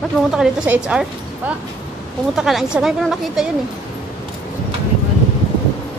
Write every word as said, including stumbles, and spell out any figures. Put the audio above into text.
Ba't pumunta ka dito sa H R? Pa? Pumunta ka ng H R. Ngayon ko na nakita yun eh.